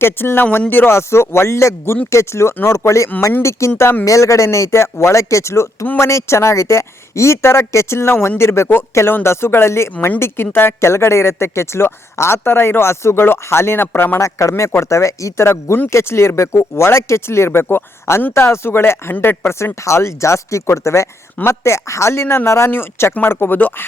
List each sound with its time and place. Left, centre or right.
0.0 s speech: left
14.2 s speech: left
23.6 s speech: left